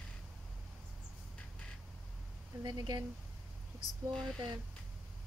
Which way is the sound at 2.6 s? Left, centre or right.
Right.